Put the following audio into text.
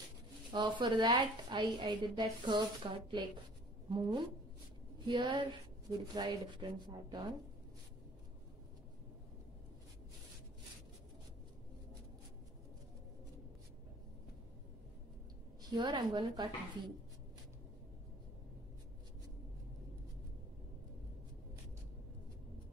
For that, I did that curved cut like moon. Here we'll try a different pattern. Here I'm going to cut V.